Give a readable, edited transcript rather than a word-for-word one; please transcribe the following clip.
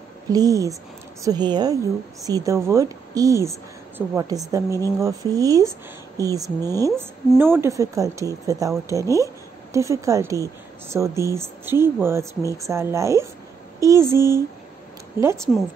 Please. So here you see the word ease. So what is the meaning of ease? Ease means no difficulty, without any difficulty. So these three words makes our life easy. Let's move.